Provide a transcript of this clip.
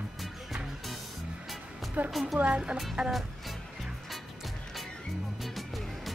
Perkumpulan anak-anak.